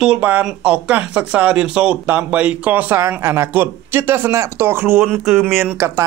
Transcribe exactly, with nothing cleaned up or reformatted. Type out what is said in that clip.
ទួលបានឱកាសសិក្សារៀនសូត្រដើម្បីកសាងអនាគត។ ជាទស្សនៈផ្ទាល់ខ្លួនគឺមានកត្តា